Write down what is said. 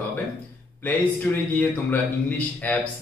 হবে। প্লে স্টোরে গিয়ে তোমরা ইংলিশ অ্যাপস।